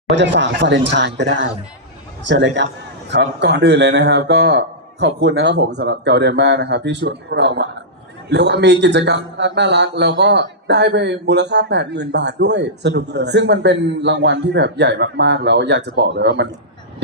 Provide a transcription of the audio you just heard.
ว่าจะฝากวาเลนไทน์ก็ได้ เชิญเลยครับ ครับก่อนอื่นเลยนะครับ ก็ขอบคุณนะครับผมสำหรับ Galderma นะครับที่ชวนพวกเรามา เรียกว่ามีกิจกรรมน่ารักน่ารักแล้วก็ได้ไปมูลค่า 80,000 บาทด้วย สนุกเลย ซึ่งมันเป็นรางวัลที่แบบใหญ่มากๆ แล้วอยากจะบอกเลยว่ามัน